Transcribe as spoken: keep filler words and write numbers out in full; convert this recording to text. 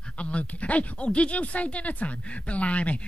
I'm looking. Hey, oh, did you say dinner time? Blimey.